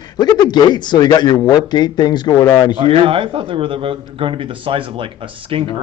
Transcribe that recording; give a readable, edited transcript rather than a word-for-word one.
Look at the gates. So you got your warp gate things going on here. Yeah, I thought they were going to be the size of like a skink.